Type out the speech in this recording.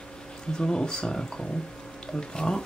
There's a little circle with that.